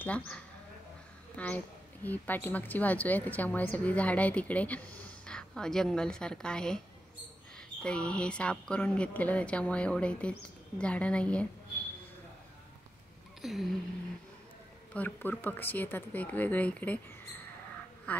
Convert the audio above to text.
आणि ही पाठीमागची बाजू आहे, त्याच्यामुळे सगळी झाडं आहेत इकडे, जंगलसारखं आहे. तर हे साफ करून घेतलेलं, त्याच्यामुळे एवढं इथे झाडं नाही आहे. भरपूर पक्षी येतात वेगवेगळे इकडे.